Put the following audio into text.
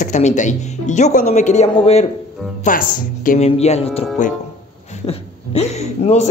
Exactamente ahí. Y yo cuando me quería mover, ¡paz! Que me envía al otro juego. No sé.